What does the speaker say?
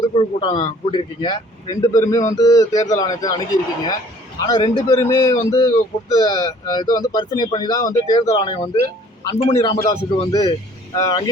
பொதுக்குழு கூட்டம் கூட்டியிருக்கீங்க. ரெண்டு பேருமே வந்து தேர்தல் ஆணையத்தை அணுகியிருக்கீங்க. ஆனால் ரெண்டு பேருமே வந்து கொடுத்த இதை வந்து பரிசீலனை பண்ணி தான் வந்து தேர்தல் ஆணையம் வந்து அன்புமணி ராமதாஸுக்கு வந்து.